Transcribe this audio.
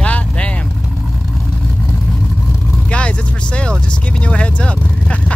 God damn. Guys, it's for sale. Just giving you a heads up.